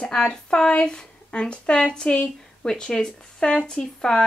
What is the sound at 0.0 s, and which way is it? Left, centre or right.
A woman's voice, centre.